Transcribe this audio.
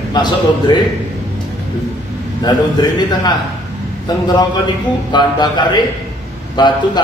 Masuk laundry. Nah, laundry ini tengah teng neraka niku bahan bakare batu.